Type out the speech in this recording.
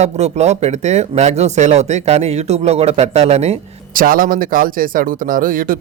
గ్రూప్లో పెడితే maximum sale అవుతాయి, కానీ యూట్యూబ్లో కూడా పెట్టాలని చాలామంది కాల్ చేసి అడుగుతున్నారు. యూట్యూబ్.